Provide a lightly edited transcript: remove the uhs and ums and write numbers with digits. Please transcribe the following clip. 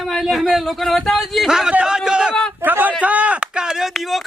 એટલે અમે લોકોને બતાવવા જઈએ. હા, બતાવો જો. ખબર છે કાર્યો દીવો.